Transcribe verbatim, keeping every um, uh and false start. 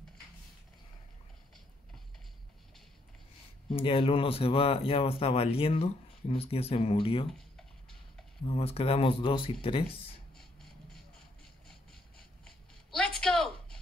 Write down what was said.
Ya el uno se va, ya está valiendo. Si no es que ya se murió. Nada más quedamos dos y tres. Let's go.